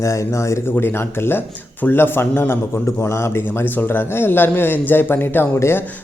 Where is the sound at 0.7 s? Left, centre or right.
Left.